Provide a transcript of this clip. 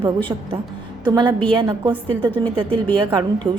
बघू शकता, तुम्हाला बिया नको असतील तर तुम्ही त्यातील बिया काढून ठेवू.